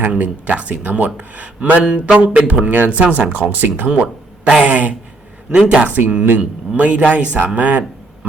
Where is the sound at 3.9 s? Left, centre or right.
Right.